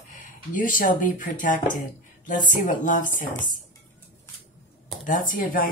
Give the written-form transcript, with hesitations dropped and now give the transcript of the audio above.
You shall be protected. Let's see what love says. That's the advice.